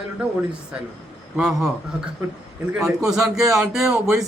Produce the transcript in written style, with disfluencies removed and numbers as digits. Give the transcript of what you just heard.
ఉంటాయి, ఓడించే స్థాయిలో ఉంటాయి. ఆహా. కాబట్టి ఎందుకంటే అందుకోసానికే అంటే వయసు.